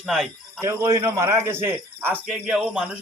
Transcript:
নাই, কেউ কইনো মারা গেছে, আজকে গিয়া ও মানুষ।